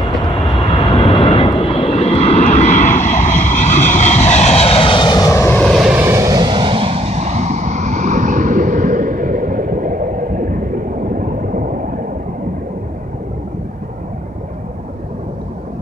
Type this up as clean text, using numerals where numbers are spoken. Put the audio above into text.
(no speech)